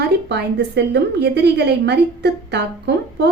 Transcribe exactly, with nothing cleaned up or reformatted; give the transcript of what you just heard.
பாய்ந்து செல்லும், எதிரிகளை மறித்து தாக்கும்.